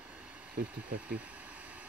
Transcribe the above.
Ist richtig heftig.